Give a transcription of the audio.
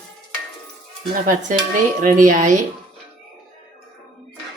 നമ്മുടെ പച്ചടി റെഡിയായി.